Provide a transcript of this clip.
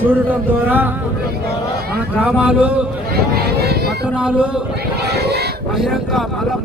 చూడటం ద్వారా మన గ్రామాలు, పట్టణాలు బహిరంగ మల.